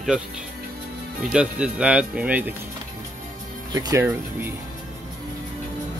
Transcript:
We just did that. We took care of it. We.